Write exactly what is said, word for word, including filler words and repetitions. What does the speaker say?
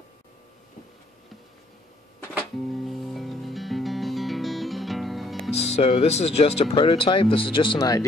So this is just a prototype, this is just an idea.